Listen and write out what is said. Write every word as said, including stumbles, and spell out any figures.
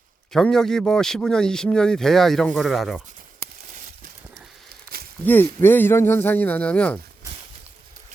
경력이 뭐 십오 년, 이십 년이 돼야 이런 거를 알아. 이게 왜 이런 현상이 나냐면.